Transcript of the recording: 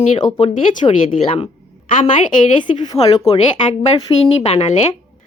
ওপর দিয়ে ছড়িয়ে দিলাম। আমার এই রেসিপি ফলো করে একবার ফিরনি বানালে।